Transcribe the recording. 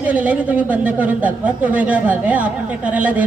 केलेलं आहे की तुम्ही बंद करून दाखवा, तो वेगळा भाग आहे, आपण ते करायला देणार.